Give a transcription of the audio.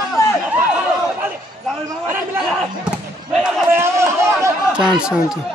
Chance, chance.